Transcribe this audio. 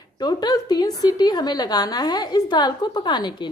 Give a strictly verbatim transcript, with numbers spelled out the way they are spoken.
Total तीन सीटी हमें लगाना है इस दाल को पकाने के लिए।